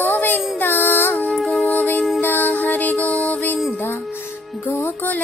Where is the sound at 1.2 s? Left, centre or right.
Centre.